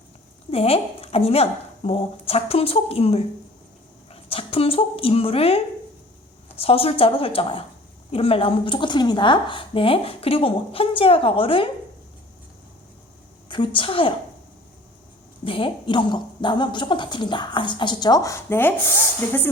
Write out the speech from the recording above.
네. 아니면 뭐 작품 속 인물. 작품 속 인물을 서술자로 설정하여. 이런 말 나오면 무조건 틀립니다. 네. 그리고 뭐 현재와 과거를 교차하여. 네. 이런 거 나오면 무조건 다 틀린다. 아셨죠? 네. 네, 됐습니다.